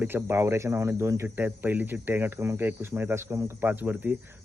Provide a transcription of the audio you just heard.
बावऱ्याच्या नावाने दोन चिठ्ठ्या आहेत. पहिली चिठ्ठी आहे गट क्रमांक 21मध्ये तास क्रमांक 5वरती.